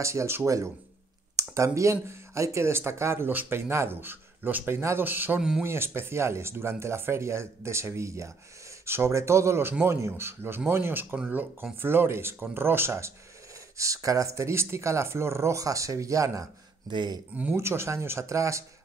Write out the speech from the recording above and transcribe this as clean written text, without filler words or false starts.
Casi al suelo. También hay que destacar los peinados. Los peinados son muy especiales durante la Feria de Sevilla. Sobre todo los moños con flores, con rosas. Característica la flor roja sevillana de muchos años atrás.